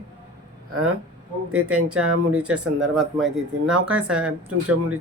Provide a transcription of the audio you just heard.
हां, ते त्यांच्या मुलीच्या संदर्भात माहिती देतील. नाव काय साहेब तुमच्या मुलीचं?